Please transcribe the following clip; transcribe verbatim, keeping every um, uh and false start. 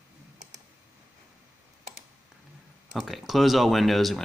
Okay, close all windows. I'm